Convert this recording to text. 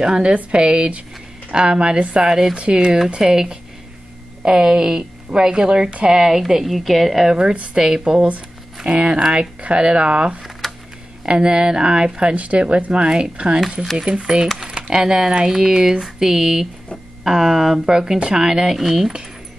On this page, I decided to take a regular tag that you get over at Staples, and I cut it off, and then I punched it with my punch, as you can see, and then I used the Broken China ink.